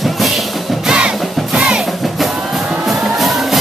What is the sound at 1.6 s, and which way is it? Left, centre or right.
Music, centre.